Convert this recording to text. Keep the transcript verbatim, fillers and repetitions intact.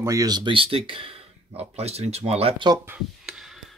My U S B stick, I've placed it into my laptop.